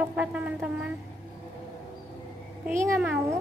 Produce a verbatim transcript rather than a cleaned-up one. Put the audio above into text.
Coklat teman-teman. Jadi nggak mau.